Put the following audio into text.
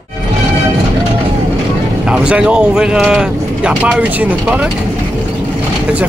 Nou, we zijn nu alweer een paar uurtjes in het park. Het is